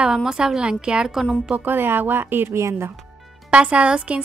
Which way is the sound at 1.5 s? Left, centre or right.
Right.